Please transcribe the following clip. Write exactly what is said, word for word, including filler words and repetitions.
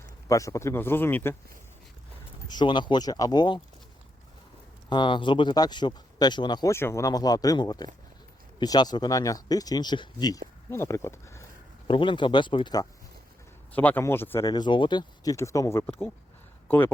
Перше, потрібно зрозуміти, що вона хоче, або а, зробити так, щоб те, що вона хоче, вона могла отримувати під час виконання тих чи інших дій. Ну, наприклад, прогулянка без повідка. Собака може це реалізовувати тільки в тому випадку, коли